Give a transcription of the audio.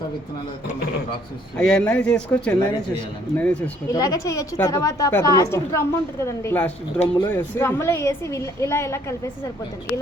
విత్తనాలు అయితే మరి ప్రాసెస్ అవన్నీ చేసుకోవచ్చు, ఎన్నైనా చేసుకోవచ్చు, ఎన్నైనా చేసుకోవచ్చు. ఇలాగే చేయొచ్చు. తర్వాత ప్లాస్టిక్ డ్రమ్ ఉంటుంది కదండి, ప్లాస్టిక్ డ్రమ్ములో వేసి డ్రమ్ములో వేసి ఇలా ఇలా కలిపేస్తే సరిపోతుంది. ఇలా.